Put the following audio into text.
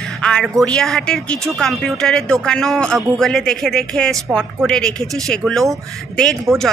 আর গড়িয়াহাটের কিছু কম্পিউটারের দোকানও গুগলে দেখে দেখে স্পট করে রেখেছি, সেগুলোও দেখবো।